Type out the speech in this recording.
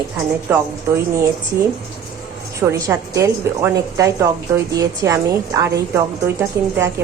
এখানে টক দই নিয়েছি, সরিষার তেল, অনেকটাই টক দই দিয়েছি আমি। আর এই টক দইটা কিন্তু একেবারে।